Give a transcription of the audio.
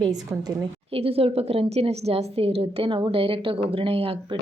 ಬೇಯಿಸ್ಕೊತೀನಿ. ಇದು ಸ್ವಲ್ಪ ಕ್ರಂಚಿನೆಸ್ ಜಾಸ್ತಿ ಇರುತ್ತೆ. ನಾವು ಡೈರೆಕ್ಟಾಗಿ ಒಗ್ಗರಣೆಗೆ ಹಾಕ್ಬಿಟ್ಟು.